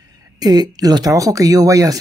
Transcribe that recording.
Los trabajos que yo vaya a hacer.